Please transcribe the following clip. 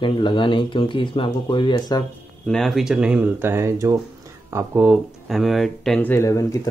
लगा नहीं, क्योंकि इसमें आपको कोई भी ऐसा नया फीचर नहीं मिलता है जो आपको MIUI 10 से 11 की।